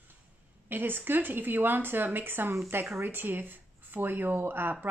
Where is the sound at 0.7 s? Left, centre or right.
Right.